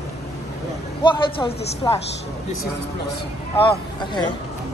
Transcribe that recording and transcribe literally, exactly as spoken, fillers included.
What hotel is this Splash? This is the Splash. Oh, okay.